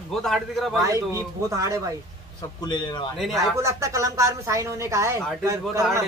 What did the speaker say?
बहुत हार्ड दिख रहा भाई, तो बहुत हार्ड है भाई, सबको ले लेना भाई। नहीं, भाई को लगता है कलमकार में साइन होने का है। आर्टिस्ट बहुत हार्ड है।